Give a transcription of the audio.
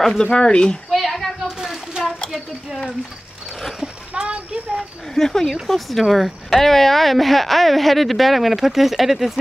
Of the party. Wait, I got to go first because I have to get the Mom, get back here. No, you close the door. Anyway, I am headed to bed. I'm going to edit this.